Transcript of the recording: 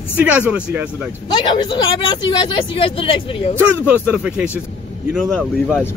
See you guys when I see you guys in the next video. Like, comment, subscribe, and I'll see you guys when I see you guys in the next video. Turn the post notifications. You know that Levi's.